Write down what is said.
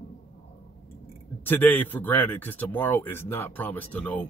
today for granted, because tomorrow is not promised to no